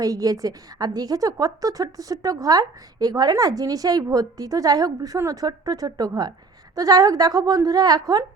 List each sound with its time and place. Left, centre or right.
0.0 s a woman's voice: right